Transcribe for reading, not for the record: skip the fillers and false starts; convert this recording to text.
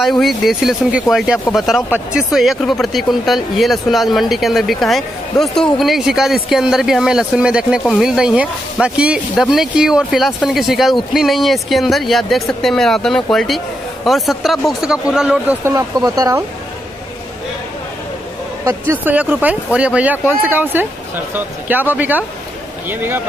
आई हुई देसी लहसुन की क्वालिटी आपको बता रहा हूँ, 2501 रुपये प्रति क्विंटल ये लहसुन आज मंडी के अंदर बिका है। दोस्तों उगने की शिकायत इसके अंदर भी हमें लहसुन में देखने को मिल रही है। बाकी दबने की और पिलासपन की शिकायत उतनी नहीं है इसके अंदर। ये आप देख सकते हैं मेरे हाथों में क्वालिटी। और 17 बॉक्स का पूरा लोड दोस्तों मैं आपको बता रहा हूँ, 2501 रुपये। और ये भैया कौन से गाँव से? सरसों। क्या भाव बिका? ये बिका?